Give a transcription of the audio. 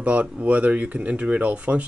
About whether you can integrate all functions.